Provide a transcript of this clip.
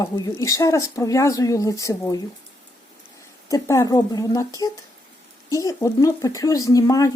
І ще раз пров'язую лицевою. Тепер роблю накид і одну петлю знімаю.